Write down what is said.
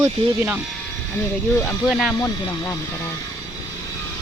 มือถือพี่น้อง อันนี้ก็อยู่อำเภอนามนพี่น้องร้านนี้ก็ได้